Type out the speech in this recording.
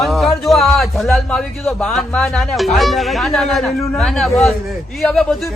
કરજો, આ જલાલમાં આવી ગયું તો બાન માન આને ના ના ના ના ના, બસ ઈ હવે બધું.